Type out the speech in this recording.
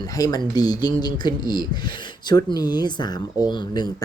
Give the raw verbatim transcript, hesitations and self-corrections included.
ให้มันดียิ่งยิ่งขึ้นอีก ชุดนี้ สาม องค์หนึ่ง